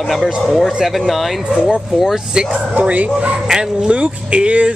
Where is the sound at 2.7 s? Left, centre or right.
Right.